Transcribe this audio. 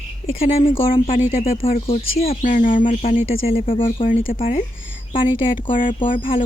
এখানে আমি গরম পানিটা ব্যবহার করছি, আপনারা নর্মাল পানিটা চাইলে ব্যবহার করে নিতে পারেন। পানিটা অ্যাড করার পর ভালো